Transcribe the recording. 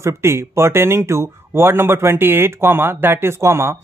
50 pertaining to ward number 28, comma, that is, comma,